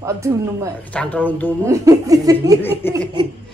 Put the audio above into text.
Aduh, nemek. Kecantol untumu.